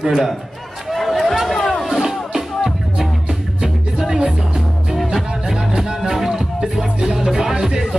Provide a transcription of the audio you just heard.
Brother. It's a new song. Na na na na na na. This one's for all the.